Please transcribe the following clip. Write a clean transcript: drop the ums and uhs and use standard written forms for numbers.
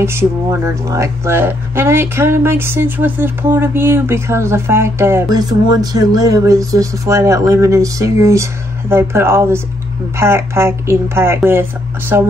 Makes you wonder like that. And it kind of makes sense with this point of view, because the fact that with The Ones Who Live is just a flat out limited series. They put all this pack in pack with so